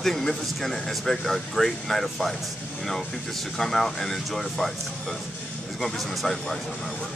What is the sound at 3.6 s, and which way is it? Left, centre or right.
Speech, centre.